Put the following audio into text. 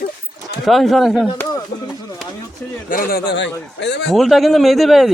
শোনেন শোনেন শোনেন, ভুলটা কিন্তু মেহেদি ভাই।